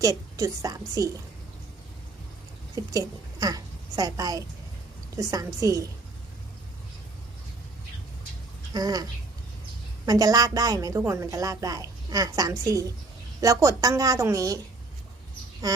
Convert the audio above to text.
17.34 17 อ่ะ ใส่ไปจุด34มันจะลากได้ไหมทุกคน มันจะลากได้ อ่ะ34แล้วกดตั้งค่าตรงนี้